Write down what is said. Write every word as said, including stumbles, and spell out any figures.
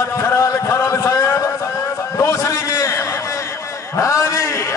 खरल खरल साहब, दूसरी गेम। हाँ जी।